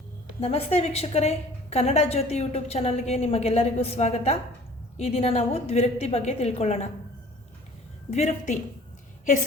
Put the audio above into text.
ನಮಸ್ತೆ ವೀಕ್ಷಕರೇ, ಕನ್ನಡ ಜ್ಯೋತಿ ಯೂಟ್ಯೂಬ್ ಚಾನಲ್ಗೆ ನಿಮಗೆಲ್ಲರಿಗೂ ಸ್ವಾಗತ. ಈ ದಿನ ನಾವು ದ್ವಿರುಕ್ತಿ ಬಗ್ಗೆ ತಿಳ್ಕೊಳ್ಳೋಣ. ದ್ವಿರುಕ್ತಿ. ಹೆಸರು.